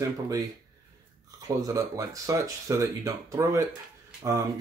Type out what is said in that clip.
Simply close it up like such so that you don't throw it.